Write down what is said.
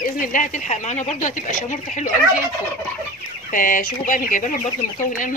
بإذن الله هتلحق معانا برده، هتبقى شامورته حلو قوي زي الفل. فشوفوا بقى أنا جايبه لهم برده مكون.